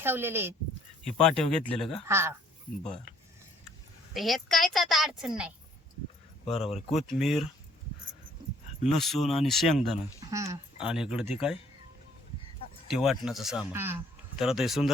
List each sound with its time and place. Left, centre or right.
0.0 s speech: centre
4.1 s speech: centre
6.4 s speech: centre
6.7 s speech: centre
8.9 s speech: centre
12.9 s speech: centre